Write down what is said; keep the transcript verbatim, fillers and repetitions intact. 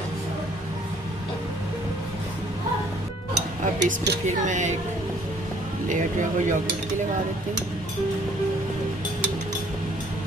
अब इस पर फिर मैं एक लेयर जो है वो योगर्ट की लगा देती हूँ।